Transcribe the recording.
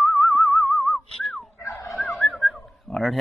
20天。